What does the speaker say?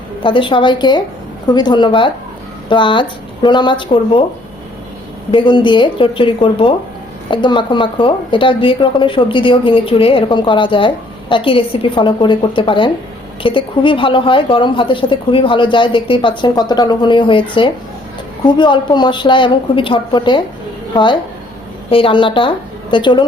তাদের সবাইকে খুবই ধন্যবাদ। তো আজ লোনা মাছ করব, বেগুন দিয়ে চচ্চড়ি করব, একদম মাখো মাখো। এটা দুই এক রকমের সবজি দিয়েও ভেঙে চুড়ে এরকম করা যায়, একই রেসিপি ফলো করে করতে পারেন। খেতে খুবই ভালো হয়, গরম ভাতের সাথে খুবই ভালো যায়। দেখতেই পাচ্ছেন কতটা লোভনীয় হয়েছে। খুবই অল্প মশলায় এবং খুবই ঝটপটে হয় এই রান্নাটা। তো চলুন।